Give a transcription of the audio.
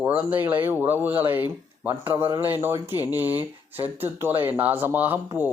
குழந்தைகளை, உறவுகளை, மற்றவர்களை நோக்கி நீ செத்துத் தொலை, நாசமாகப் போ.